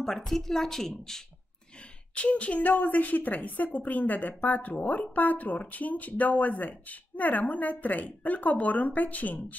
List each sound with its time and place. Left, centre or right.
0.0 s a woman's voice: centre
2.1 s speech: left